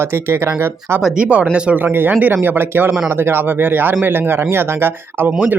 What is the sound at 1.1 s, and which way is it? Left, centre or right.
Speech, centre.